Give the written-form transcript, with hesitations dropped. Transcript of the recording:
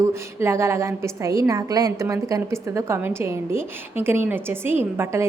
ఇలాగా అలాగా అనిపిస్తాయి. నాకులా ఎంతమందికి అనిపిస్తుందో కామెంట్ చేయండి. ఇంకా నేను వచ్చేసి బట్టలు.